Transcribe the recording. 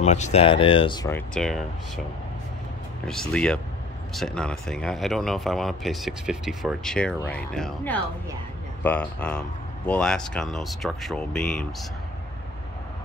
Much that is right there. So there's Leah sitting on a thing. I don't know if I want to pay $650 for a chair right now. No, yeah, no. But we'll ask on those structural beams.